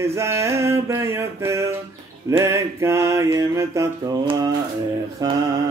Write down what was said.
להיזהר ביותר לקיים את התורה. אחד.